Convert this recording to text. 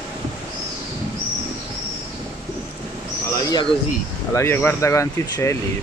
Alla via così. Alla via, guarda quanti uccelli.